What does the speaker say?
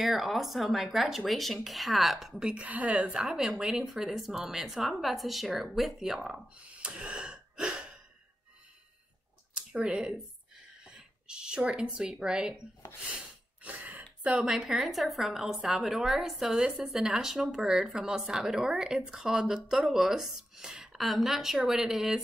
Also my graduation cap, because I've been waiting for this moment, so I'm about to share it with y'all. Here it is. Short and sweet, right? So my parents are from El Salvador. So this is the national bird from El Salvador. It's called the Torogoz. I'm not sure what it is.